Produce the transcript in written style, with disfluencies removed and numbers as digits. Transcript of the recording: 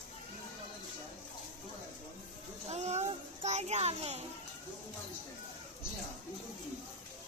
हम ऊपर जाना है।